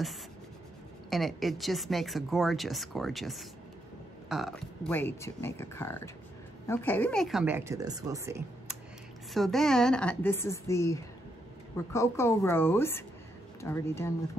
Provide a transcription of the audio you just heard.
And it just makes a gorgeous, gorgeous way to make a card. Okay, we may come back to this, we'll see. So then, this is the Rococo Rose. Already done with